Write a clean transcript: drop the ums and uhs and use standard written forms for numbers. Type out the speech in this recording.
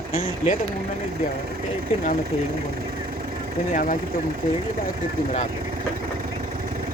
เหลือตรงมุมนั้นนิดเดียวขึ้นเอามาเทข้างบน ทีนี้เอามาที่ตรงเทก็ได้คือติมราม